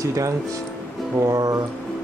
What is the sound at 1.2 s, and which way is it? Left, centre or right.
Speech, right.